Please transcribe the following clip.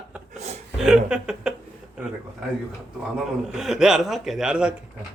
그래야 될 것 같아. 아니 이거 또 안 하면 또. 내가 알아서 할게. 내가 알아서 할게.